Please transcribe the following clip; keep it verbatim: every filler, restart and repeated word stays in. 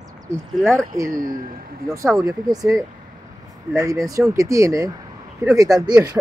Instalar el dinosaurio. Fíjense la dimensión que tiene. Creo que también.